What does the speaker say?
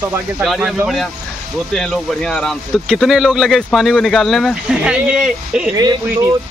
गाड़ियाँ भी बढ़िया धोते हैं लोग, बढ़िया आराम से। तो कितने लोग लगे इस पानी को निकालने में? ये पूरी।